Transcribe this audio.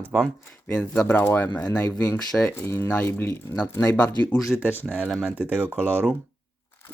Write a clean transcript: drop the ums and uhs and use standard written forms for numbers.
Wam, więc zabrałem największe i najbardziej użyteczne elementy tego koloru.